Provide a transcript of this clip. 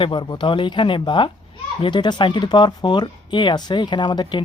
পারবো। তাহলে এখানে বা যেহেতু এটা sine to the power four a আছে, এখানে আমাদের 10।